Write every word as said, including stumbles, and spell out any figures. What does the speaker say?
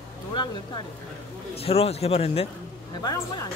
노랑 느타리. 새로 개발했네? 개발한 건 아니야.